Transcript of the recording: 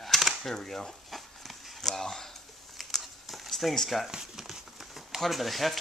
Here we go. Wow. This thing's got quite a bit of heft.